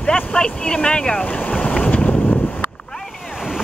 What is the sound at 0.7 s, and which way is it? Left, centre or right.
Speech, left.